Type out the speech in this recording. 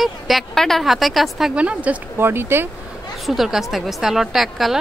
Back part আর হাতায় কাজ থাকবে না, জাস্ট বডিতে সুতোর কাজ থাকবে। সালোয়ারটা এক কালার।